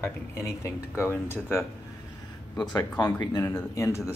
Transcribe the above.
Piping anything to go into the, looks like concrete and then into the